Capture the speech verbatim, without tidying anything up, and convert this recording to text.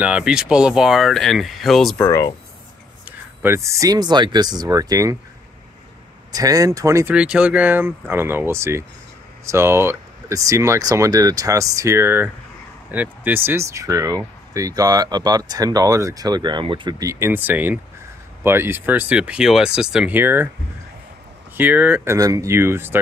Uh, Beach Boulevard and Hillsborough. But it seems like this is working. ten, twenty-three kilogram? I don't know, we'll see. So it seemed like someone did a test here. And if this is true, they got about ten dollars a kilogram, which would be insane. But you first do a P O S system here, here, and then you start.